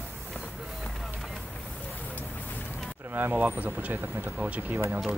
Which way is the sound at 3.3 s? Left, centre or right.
Right.